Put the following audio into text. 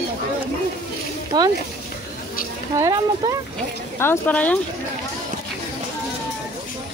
¿Dónde? A ver, vamos pues. Vamos para allá.